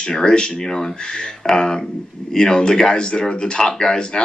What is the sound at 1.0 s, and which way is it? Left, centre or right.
Speech, left.